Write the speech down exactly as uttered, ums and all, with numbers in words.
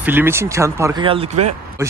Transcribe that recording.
Film için Kent Park'a geldik ve